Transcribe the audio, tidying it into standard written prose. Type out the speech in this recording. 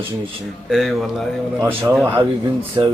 Için. Eyvallah, eyvallah. Aşağı Habib'in.